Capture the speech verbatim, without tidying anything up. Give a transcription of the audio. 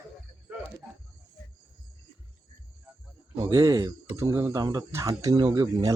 ওকে প্রথম গেমে তো আমরা থার্টিন ওকে মেলা।